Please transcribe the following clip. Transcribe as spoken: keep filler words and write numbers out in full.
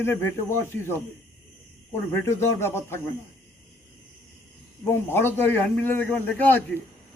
Veto পাওয়ার সিজ হবে, কোনো veto দেওয়ার ব্যাপার থাকবে না। এবং ভারতের ওই হ্যান্ডবিলে লেখা আছে।